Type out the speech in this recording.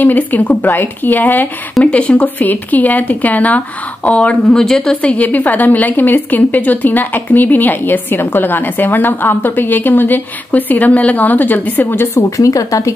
मेरी स्किन को ब्राइट किया है, पिगमेंटेशन को फेड किया है, ठीक है ना। और मुझे तो इससे ये भी फायदा मिला कि मेरी स्किन पे जो थी ना एक्नी भी नहीं आई है इस सीरम को लगाने से, वरना आमतौर पे ये कि मुझे कोई सीरम मैं लगाऊं ना तो जल्दी से मुझे सूट नहीं करता, ठीक।